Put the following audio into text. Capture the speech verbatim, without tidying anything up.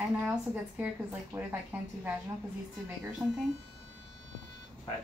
And I also get scared because, like, what if I can't do vaginal because he's too big or something? I.